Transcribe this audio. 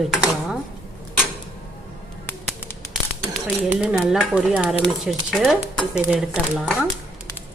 வச்சுக்கலாம். இப்போ எள்ளு நல்லா பொரிய ஆரம்பிச்சிருச்சு. இப்போ இதை எடுத்துடலாம்.